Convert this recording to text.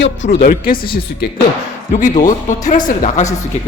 옆으로 넓게 쓰실 수 있게끔 여기도 또 테라스를 나가실 수 있게끔.